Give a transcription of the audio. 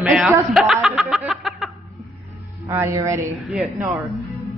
It's just vibing. All right, you ready? Yeah, no.